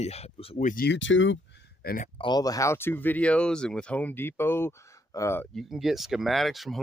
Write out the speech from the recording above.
With YouTube and all the how-to videos, and with Home Depot, you can get schematics from Home.